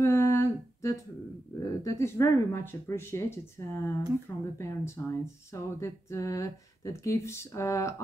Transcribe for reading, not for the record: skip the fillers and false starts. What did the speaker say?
That is very much appreciated from the parent side. So that gives.